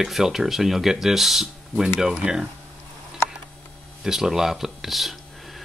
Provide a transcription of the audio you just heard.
Filters, and you'll get this window here, this little applet. This.